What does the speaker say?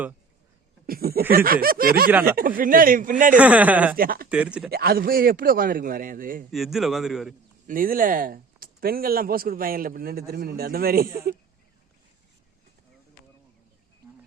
தெரிக்கிறான்டா. பின்னாடி பின்னாடி. தெரிச்சிட்டேன். அது போய் எப்படி உட்காந்துருக்கு பாரு அது. எஜ்ஜில் உட்காந்துருக்காரு. இந்த இதுல பெண்கள்லாம் போஸ்ட் கொடுப்பாங்கல்ல, இப்படி நின்று திரும்பி நின்று அந்த மாதிரி.